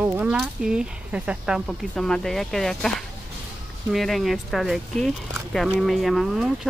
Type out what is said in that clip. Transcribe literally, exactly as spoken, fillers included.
Una y esta está un poquito más de allá que de acá. Miren esta de aquí, que a mí me llaman mucho.